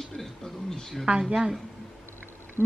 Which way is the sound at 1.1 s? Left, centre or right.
Right.